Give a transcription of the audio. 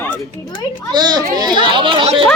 আবার হবে।